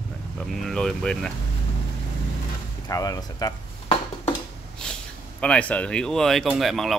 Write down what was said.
Bấm lôi một bên này, tháo ra nó sẽ tắt. Con này sở hữu công nghệ màng lọc.